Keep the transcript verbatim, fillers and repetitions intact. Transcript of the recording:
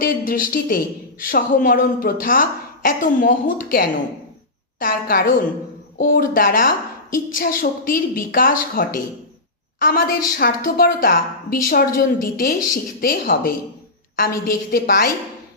দৃষ্টিতে সহমরণ প্রথা এত মহৎ কেন? তার কারণ ওর দ্বারা ইচ্ছাশক্তির বিকাশ ঘটে। আমাদের স্বার্থপরতা বিসর্জন দিতে শিখতে হবে। আমি দেখতে পাই।